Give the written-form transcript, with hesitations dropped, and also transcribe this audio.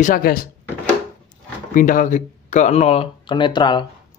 Bisa guys, pindah ke nol, ke netral.